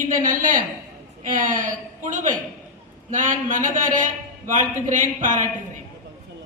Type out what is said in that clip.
இந்த நல்ல குழுவை நான் மனதார வாழ்த்துகிறேன், பாராட்டுகிறேன்.